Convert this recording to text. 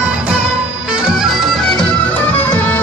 (no speech)